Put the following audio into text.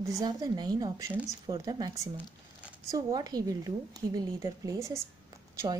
These are the 9 options for the maximum. So what he will do, he will either place his choice.